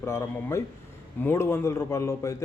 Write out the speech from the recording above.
ప్రారంభమై 300 రూపాయల లోపు అయితే.